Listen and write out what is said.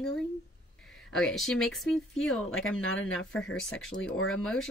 Okay, she makes me feel like I'm not enough for her sexually or emotionally.